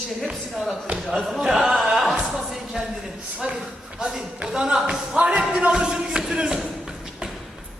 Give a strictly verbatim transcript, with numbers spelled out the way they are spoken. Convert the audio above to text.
Hepsini arattıracağım, tamam mı? Asma sen kendini. Hadi, hadi odana. Fahrettin, alın şunu götürün.